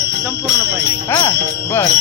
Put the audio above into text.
संपूर्ण पाहिजे. हा, बर.